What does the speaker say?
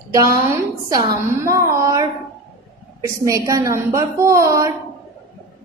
Down some more. It's make a number 4.